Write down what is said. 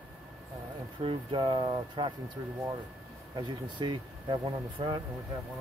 Improved tracking through the water. As you can see, we have one on the front and we have one